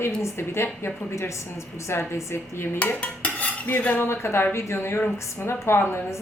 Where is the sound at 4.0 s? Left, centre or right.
Left.